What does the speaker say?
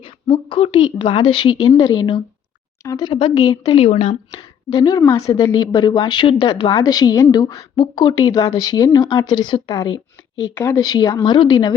ಮುಕ್ಕೋಟಿ ದ್ವಾದಶಿ ಎಂದರೇನು? ಅದರ ಬಗ್ಗೆ ತಿಳಿಯೋಣ. ಧನುರ್ಮಾಸದಲ್ಲಿ ಬರುವ ಶುದ್ಧ ದ್ವಾದಶಿ ಎಂದು ಮುಕ್ಕೋಟಿ ದ್ವಾದಶಿಯನ್ನು ಆಚರಿಸುತ್ತಾರೆ. ಏಕಾದಶಿಯ ಮರುದಿನವೇ.